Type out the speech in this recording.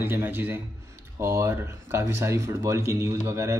के मैचेस हैं और काफ़ी सारी फ़ुटबॉल की न्यूज़ वगैरह।